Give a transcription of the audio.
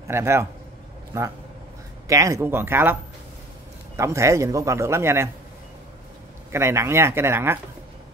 Anh em thấy không? Đó. Cán thì cũng còn khá lắm. Tổng thể nhìn cũng còn được lắm nha anh em. Cái này nặng nha, cái này nặng á.